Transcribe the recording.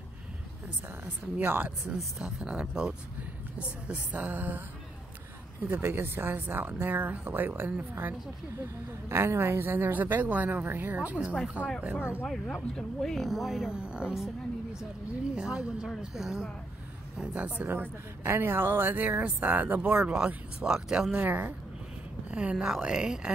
There's some yachts and stuff and other boats. This is, I think the biggest yacht is that one there, the white one in the front. There's a few big ones over there. Anyways, and there's a big one over here too. That one's by far, far wider. That one's got a way wider base than any of these others. Even these high ones aren't as big as that. And that's the biggest. Anyhow, there's the boardwalk. You just walk down there and that way.